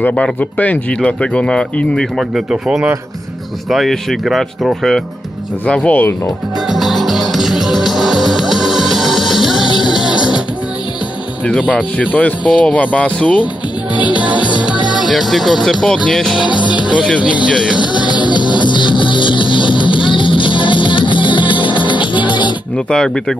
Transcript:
Za bardzo pędzi, dlatego na innych magnetofonach zdaje się grać trochę za wolno. I zobaczcie, to jest połowa basu. Jak tylko chcę podnieść, to się z nim dzieje. No tak jakby te